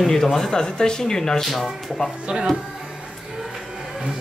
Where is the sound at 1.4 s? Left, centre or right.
Centre.